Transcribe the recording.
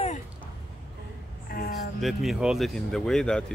Yes. Let me hold it in the way that